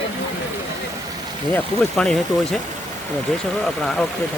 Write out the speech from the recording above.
અહીંયા ખૂબ જ પાણી વહેતું હોય છે. તમે જોઈ શકો આપણા આ વખતે.